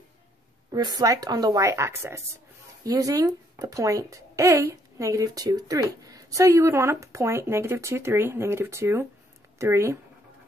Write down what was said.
Reflect on the y-axis using the point A, -2, 3. So you would want to point -2, 3, -2, 3.